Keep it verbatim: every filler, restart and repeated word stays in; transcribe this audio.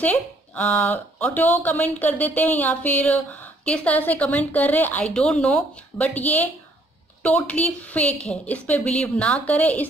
से auto comment कर देते हैं या फिर किस तरह से कमेंट कर रहे हैं, I don't know, but ये टोटली फेक है, इस पे बिलीव ना करें। इस।